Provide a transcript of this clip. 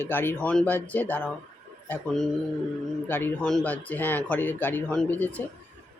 গাড়ির হর্ন বাজছে, দাঁড়াও, এখন গাড়ির হর্ন বাজছে, হ্যাঁ ঘরের গাড়ির হর্ন বেজেছে।